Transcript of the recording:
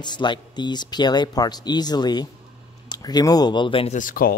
Like these PLA parts easily removable when it is cold.